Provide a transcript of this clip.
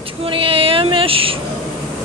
20 a.m.-ish.